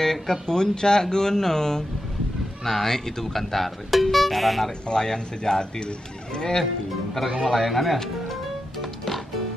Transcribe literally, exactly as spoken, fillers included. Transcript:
Ke puncak gunung. Naik itu bukan tarik. Cara narik pelayang sejati tuh. Eh, pinter kamu layangannya.